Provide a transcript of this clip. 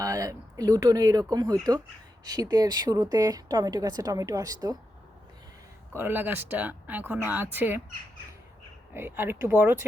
লুটনে এরকম হইতো, শীতের শুরুতে টমেটো গাছে টমেটো আসতো। করলা গাছটা এখনও আছে, আর একটু বড়।